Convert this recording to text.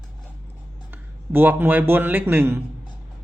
บวกหน่วยบนเลข1